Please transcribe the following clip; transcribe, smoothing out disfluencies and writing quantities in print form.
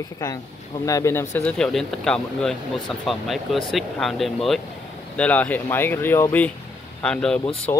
Khách hàng, hôm nay bên em sẽ giới thiệu đến tất cả mọi người một sản phẩm máy cưa xích hàng đời mới. Đây là hệ máy Ryobi hàng đời 4 số.